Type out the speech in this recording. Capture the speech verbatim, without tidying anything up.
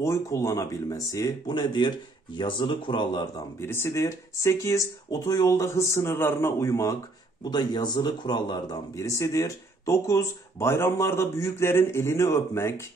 Oy kullanabilmesi. Bu nedir? Yazılı kurallardan birisidir. sekiz. Otoyolda hız sınırlarına uymak. Bu da yazılı kurallardan birisidir. dokuz. Bayramlarda büyüklerin elini öpmek.